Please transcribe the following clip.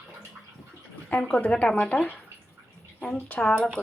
And కొద్దిగా టమాటా and చాలా.